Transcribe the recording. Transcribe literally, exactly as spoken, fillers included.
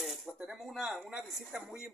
Pues tenemos una, una visita muy